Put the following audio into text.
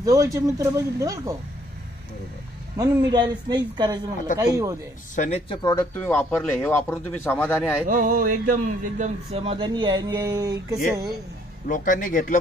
जवळचे मित्र बघितले बरं का हो. म्हणून मी डायलिसिस नाहीच करायचं म्हणलं, काही होऊ दे. सनेजचे प्रॉडक्ट तुम्ही वापरले, हे वापरून तुम्ही समाधानी आहेत? हो, एकदम एकदम समाधानी आहे. आणि हे कसं आहे, लोकांनी घेतलं.